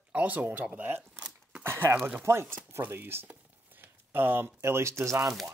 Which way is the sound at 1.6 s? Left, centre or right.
Right.